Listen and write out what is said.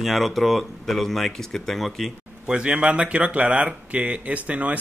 Enseñar otro de los Nikes que tengo aquí. Pues bien, banda, quiero aclarar que este no es